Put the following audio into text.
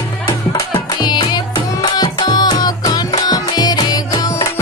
ये तुम तो कान्हा मेरे।